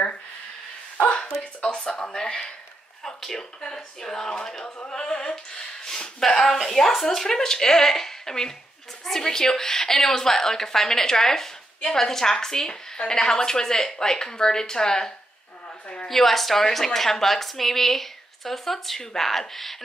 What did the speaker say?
Oh, look, it's Elsa on there. How cute. Even though I don't like Elsa. But yeah, so that's pretty much it. I mean, it's super cute. And it was what, like a 5-minute drive? Yeah. By the taxi? And how much was it like converted to US dollars? Like 10 bucks maybe. So it's not too bad. And